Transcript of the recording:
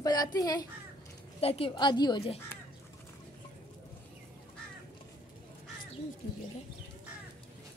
बनाते हैं ताकि आधी हो जाए।